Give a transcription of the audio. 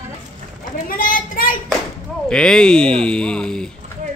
La primera de strike. ¡Ey!